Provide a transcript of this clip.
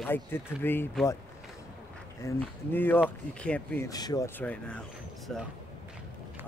Liked it to be, but in New York, you can't be in shorts right now. So.